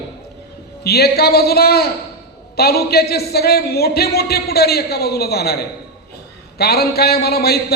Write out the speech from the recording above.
एका बाजूला तालुक्याचे सगळे मोठे मोठे पुढारी एका बाजूला जाणार आहे. कारण काय मला माहित नाही.